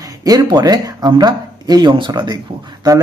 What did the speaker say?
এরপরে আমরা এই অংশটা দেখব। তাহলে।